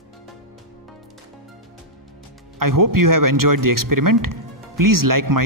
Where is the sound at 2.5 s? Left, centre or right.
Right.